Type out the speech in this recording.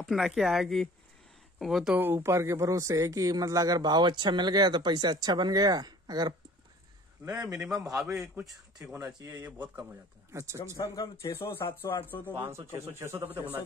अपना क्या है कि वो तो ऊपर के भरोसे है कि मतलब अगर भाव अच्छा मिल गया तो पैसा अच्छा बन गया, अगर नहीं मिनिमम भाव भी कुछ ठीक होना चाहिए, ये बहुत कम हो जाता है। अच्छा, कम से कम 600, 700, 800 तो 500, 600, 600 तक तो होना।